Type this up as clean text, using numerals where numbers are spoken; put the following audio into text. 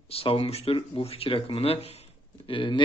Savunmuştur bu fikir akımını.